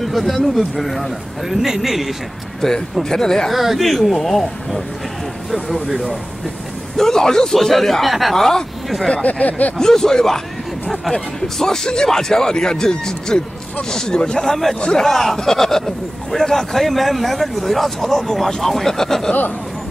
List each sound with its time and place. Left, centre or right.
0.0 s a man's voice: centre
2.6 s a man's voice: centre
3.5 s a man's voice: centre
7.0 s a man's voice: centre
9.1 s speech: left
9.8 s a man's voice: centre
14.8 s a man's voice: centre
15.0 s a man's voice: centre